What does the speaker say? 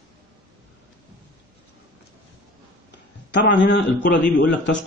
طبعا هنا الكرة دي بيقول لك تسقط.